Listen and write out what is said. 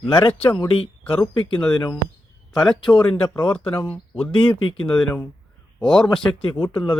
നരച്ച മുടി കറുപ്പിക്കുന്നതിനും തലച്ചോറിൻ്റെ പ്രവർത്തനം ഉദ്ദീപിപ്പിക്കുന്നതിനും ഓർമ്മശക്തി കൂട്ടുന്നതിനും.